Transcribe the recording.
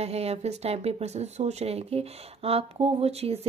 है, या फिर इस टाइम पे पर्सन सोच रहे हैं कि आपको वो चीज़ें।